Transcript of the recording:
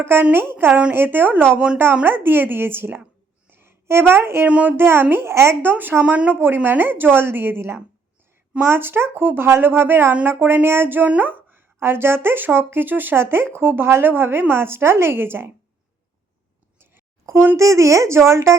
দরকার নেই, কারণ এতেও লবণটা আমরা দিয়ে দিয়েছিলাম। এবার এর মধ্যে আমি একদম সামান্য পরিমাণে জল দিয়ে দিলাম মাছটা খুব ভালোভাবে রান্না করে নেওয়ার জন্য, আর যাতে সব কিছুর সাথে খুব ভালোভাবে মাছটা লেগে যায়। খুন্তি দিয়ে জলটা।